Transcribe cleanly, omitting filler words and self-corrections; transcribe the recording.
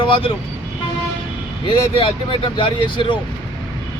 వాదులు ఏదైతే అల్టిమేటం జారీ చేసిర్రో.